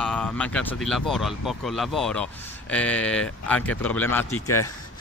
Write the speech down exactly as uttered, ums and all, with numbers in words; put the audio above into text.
Mancanza di lavoro, al poco lavoro, eh, anche problematiche.